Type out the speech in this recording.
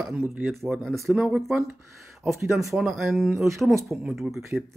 Anmodelliert worden. Eine Slimmer-Rückwand, auf die dann vorne ein Strömungspumpenmodul geklebt